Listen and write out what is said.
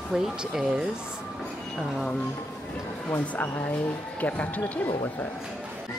Plate is once I get back to the table with it.